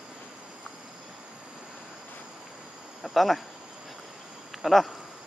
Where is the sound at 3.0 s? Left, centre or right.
Centre.